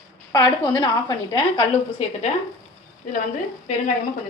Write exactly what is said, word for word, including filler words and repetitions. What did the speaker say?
இப்போ அடுப்பு வந்து நான் ஆஃப் பண்ணிட்டேன். கல் உப்பு சேர்த்துட்டேன். இதில் வந்து பெருங்காயமும் கொஞ்சம்.